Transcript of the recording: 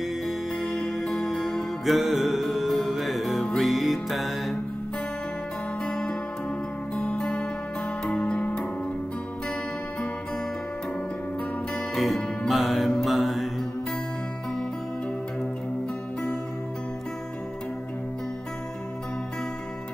Girl, every time. In my mind.